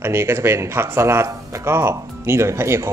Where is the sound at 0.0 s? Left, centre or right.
Right.